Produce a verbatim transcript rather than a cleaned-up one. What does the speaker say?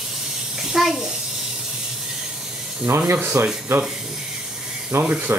臭いよ。何が臭い？だ、なんで臭い？